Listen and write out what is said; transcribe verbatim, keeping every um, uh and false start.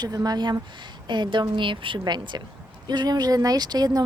Wymawiam, do mnie przybędzie. Już wiem, że na jeszcze jedną